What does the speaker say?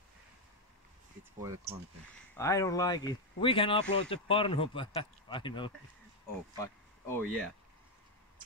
It's for the content. I don't like it. We can upload the Pornhub final. Oh fuck. Oh yeah.